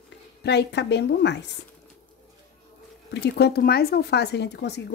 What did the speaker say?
Pra ir cabendo mais. Porque quanto mais alface a gente conseguir